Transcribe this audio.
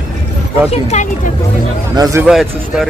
Как называется старый.